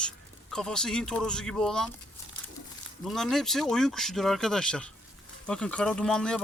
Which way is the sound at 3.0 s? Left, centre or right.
Centre.